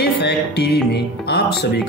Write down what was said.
Fact TV में आप सभी।